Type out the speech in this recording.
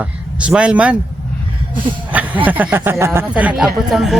Smile man. Salamat sa nag-abot sa.